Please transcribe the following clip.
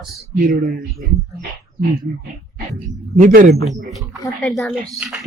మీరు కూడా చదువుతారా? నీ పేరు ఏం పేరు? నా పేరు ధనుష్.